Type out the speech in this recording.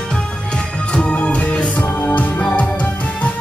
Trouver son nom.